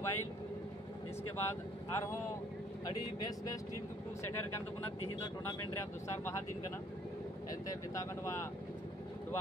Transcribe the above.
Mobile. इसके बाद आरहों अड़ी best best team को सेटर कान तबुना। तिहिन दो टूर्नामेंट रे दोसर महा दिन कना। एनते मेता में नोवा।